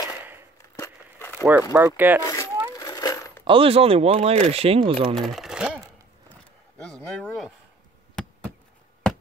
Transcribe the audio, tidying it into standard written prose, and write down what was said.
Where it broke at. Oh, there's only one layer of shingles on there. Yeah. This is a new roof.